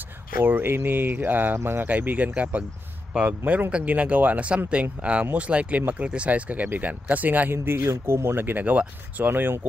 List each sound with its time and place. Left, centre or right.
0.4 s speech: right
1.9 s speech: right
7.5 s speech: right